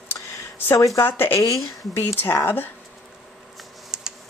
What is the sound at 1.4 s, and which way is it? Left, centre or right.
Speech, left.